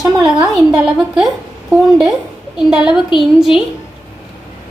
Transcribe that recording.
பச்சை மிளகா, இந்த அளவுக்கு பூண்டு, இந்த அளவுக்கு இஞ்சி.